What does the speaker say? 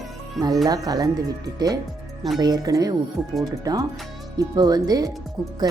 நல்லா கலந்து விட்டுட்டு நம்ம ஏற்கனவே உப்பு போட்டுட்டோம். இப்போ வந்து குக்கர்.